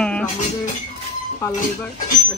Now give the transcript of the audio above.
আমাদের পালা এবার।